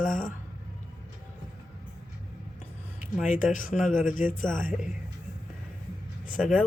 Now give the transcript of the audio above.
माहीत असणं गरजेचं आहे. सगळ्या.